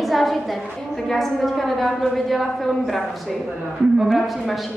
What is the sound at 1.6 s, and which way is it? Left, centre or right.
A woman's voice, centre.